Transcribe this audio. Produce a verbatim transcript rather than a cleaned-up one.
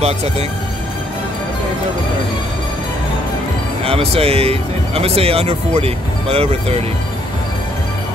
Bucks, I think. I say it's over thirty. I'm gonna say I'm gonna say under forty, but over thirty.